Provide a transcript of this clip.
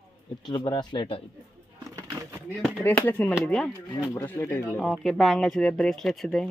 ಇದು bracelet. Bracelets ನಿಮ್ಮಲ್ಲಿದೆಯಾ? Bracelet ಇದೆ. Okay, bangles ಇದೆ, ಬ್ರೇಸ್ಲೆಟ್ಸ್ ಇದೆ.